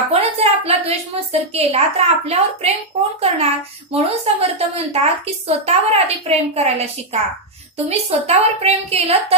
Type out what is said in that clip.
आपणच जर आपला द्वेष मत्सर केला तर आपल्यावर प्रेम कोण करणार? म्हणून समर्थ म्हणतात की स्वतःवर आधी प्रेम करायला शिका. तुम्ही स्वतःवर प्रेम केलं.